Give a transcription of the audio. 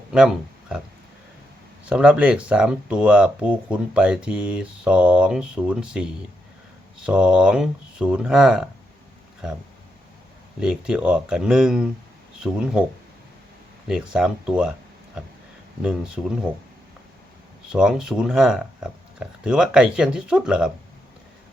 นำครับ สำหรับเลข 3 ตัวปูขุนไปที่ 204 205 ครับ เลขที่ออกกัน 106 เลข 3 ตัวครับ 106 205 ครับถือว่าใกล้เคียงที่สุดแล้วครับ